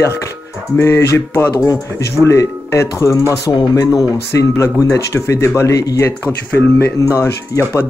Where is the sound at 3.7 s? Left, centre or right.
Left.